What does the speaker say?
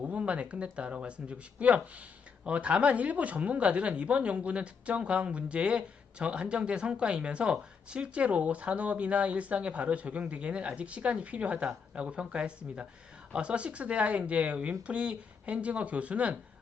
5분 만에 끝냈다라고 말씀드리고 싶고요. 다만 일부 전문가들은 이번 연구는 특정 과학 문제에 한정된 성과이면서 실제로 산업이나 일상에 바로 적용되기에는 아직 시간이 필요하다라고 평가했습니다. 서식스 대학의 이제 윈프리 헨징어 교수는